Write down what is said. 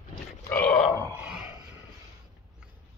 Oh.